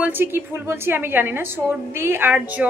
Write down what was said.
বলছি কি ভুল বলছি আমি জানি না, সর্দি আর জ্বর।